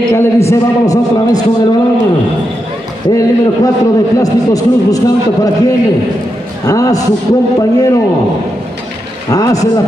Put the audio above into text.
Le dice, vámonos otra vez con el balón. El número 4 de Plásticos Cruz buscando para quién. A su compañero. Hace la